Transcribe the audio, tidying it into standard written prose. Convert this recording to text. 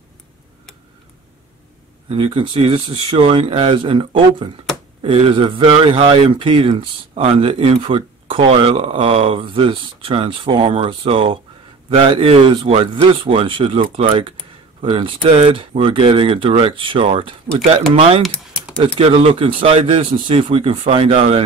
And you can see this is showing as an open. It is a very high impedance on the input coil of this transformer, so that is what this one should look like, but instead we're getting a direct short. With that in mind, let's get a look inside this and see if we can find out anything.